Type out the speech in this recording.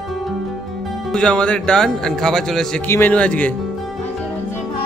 পুজো আমাদের ডান এন্ড খাবার চলে এসেছে। কি মেনু আজকে?